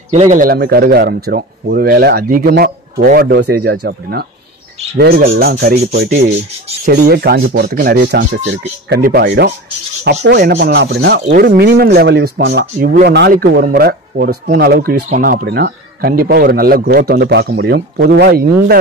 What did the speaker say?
இலைகள் எல்லாமே கருக ஆரம்பிச்சிடும். ஒருவேளை அதிகமாக ஓவர் டோசேஜ் ஆச்சு அப்படின்னா வேர்கள்லாம் கருகி போயிட்டு செடியே காஞ்சி போகிறதுக்கு நிறைய சான்சஸ் இருக்குது, கண்டிப்பாக ஆகிடும். அப்போது என்ன பண்ணலாம் அப்படின்னா ஒரு minimum level use பண்ணலாம். இவ்வளோ நாளைக்கு ஒரு முறை ஒரு ஸ்பூன் அளவுக்கு யூஸ் பண்ணோம் அப்படின்னா கண்டிப்பாக ஒரு நல்ல க்ரோத் வந்து பார்க்க முடியும். பொதுவாக இந்த